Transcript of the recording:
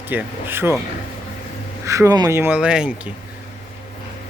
Що? Що, мої маленькі?